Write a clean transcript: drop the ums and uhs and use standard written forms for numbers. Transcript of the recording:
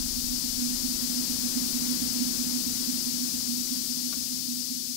(no speech)